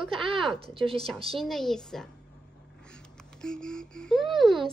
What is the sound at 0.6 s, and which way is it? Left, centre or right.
Speech, right.